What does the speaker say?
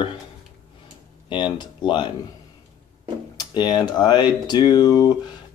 And lime. And I do